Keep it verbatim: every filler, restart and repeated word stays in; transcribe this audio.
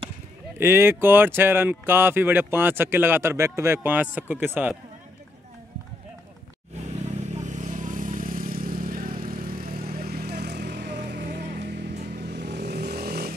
एक और छह रन, काफी बढ़िया, पांच छक्के लगातार back to back पांच छक्कों के साथ।